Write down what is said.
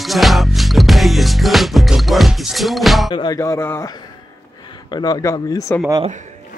Job. The pay is good, but the work is too hard. And I got, right now I got me some.